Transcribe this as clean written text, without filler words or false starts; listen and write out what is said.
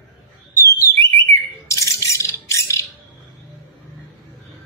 (no speech)